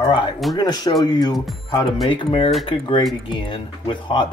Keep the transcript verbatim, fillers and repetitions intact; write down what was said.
All right, we're gonna show you how to make America great again with hot